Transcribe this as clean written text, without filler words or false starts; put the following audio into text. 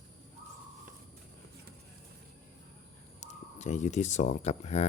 จะอยู่ที่ 2 กับ